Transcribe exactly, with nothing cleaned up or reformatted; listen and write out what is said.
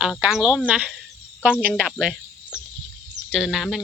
กางร่มนะ กล้องยังดับเลย เจอน้ำแ